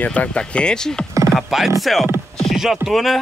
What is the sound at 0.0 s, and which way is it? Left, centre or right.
Speech, centre.